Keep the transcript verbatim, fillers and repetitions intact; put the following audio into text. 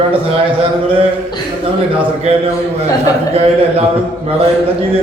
വേണ്ട സഹായ സഹകരണങ്ങൾ നമ്മൾ നാസർക്കായാലും ഷാഫിക്കായാലും എല്ലാവരും മേടായാലും എല്ലാം ചെയ്തു.